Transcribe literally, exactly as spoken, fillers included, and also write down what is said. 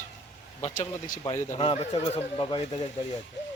বাচ্চাগুলো দেখছি বাইরে দাঁড়িয়ে। হ্যাঁ, বাচ্চাগুলো সব বা- বাইরে দাঁড়িয়ে দাঁড়িয়ে আছে।